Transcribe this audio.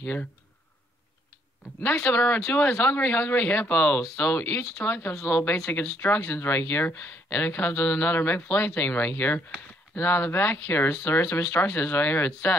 Here. Next up at number 2 is Hungry Hungry Hippo. So each toy comes with little basic instructions right here, and it comes with another McPlaything right here. And on the back here, so there's some instructions right here. It says,